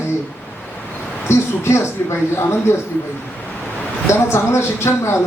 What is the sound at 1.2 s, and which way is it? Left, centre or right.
Speech, left.